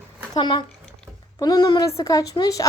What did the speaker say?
Tamam. Bunun numarası kaçmış?